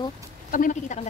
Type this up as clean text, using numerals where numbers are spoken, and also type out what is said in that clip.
Pag may makikita kang